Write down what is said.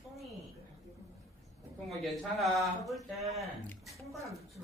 똥이 똥아 괜찮아. 잡을 때 손가락 넣지.